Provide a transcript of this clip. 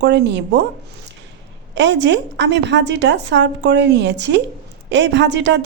করে নিব। এই যে আমি ভাজিটা সার্ভ করে নিয়েছি। এই ভাজিটা।